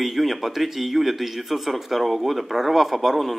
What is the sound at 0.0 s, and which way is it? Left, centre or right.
Speech, centre.